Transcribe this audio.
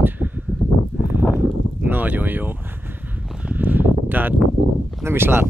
Nagyon jó. Tehát nem is lát.